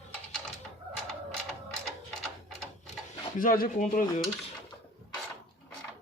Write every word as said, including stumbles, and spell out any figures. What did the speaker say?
Güzelce kontrol ediyoruz.